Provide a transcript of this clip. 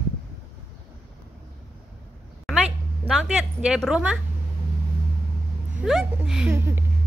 ម៉េចម្ដងទៀតនិយាយព្រោះមកលឿន។